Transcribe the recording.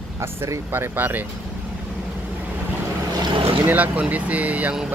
Asri Parepare. Beginilah kondisi yang